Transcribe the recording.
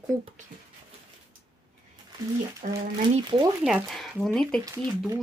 Кубки. І, на мій погляд, вони такі дуже.